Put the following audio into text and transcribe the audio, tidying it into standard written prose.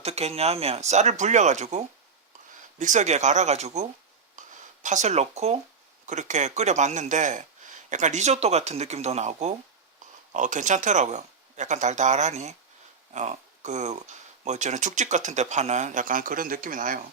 어떻게 했냐 하면 쌀을 불려 가지고 믹서기에 갈아 가지고 팥을 넣고 그렇게 끓여 봤는데 약간 리조또 같은 느낌도 나고 괜찮더라고요. 약간 달달하니 그 뭐 저는 죽집 같은 데 파는 약간 그런 느낌이 나요.